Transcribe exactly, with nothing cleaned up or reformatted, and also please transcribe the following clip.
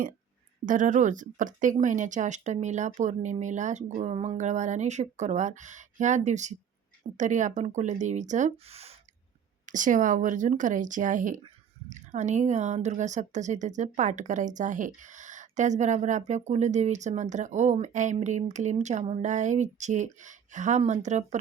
दररोज प्रत्येक महिन्याच्या अष्टमीला, पौर्णिमेला, मंगळवार आणि शुक्रवार ह्या दिवशी तरी आपण कुलदेवीचं सेवा आवर्जून करायची आहे आणि दुर्गा सप्तशतीचं पाठ करायचं आहे. त्याचबरोबर आपल्या कुलदेवीचं मंत्र ओम ऐं ह्रीं क्लीं चामुंडाय विच्चे हा मंत्र.